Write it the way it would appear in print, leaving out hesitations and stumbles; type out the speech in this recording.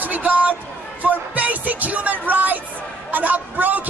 Regard for basic human rights and have broken.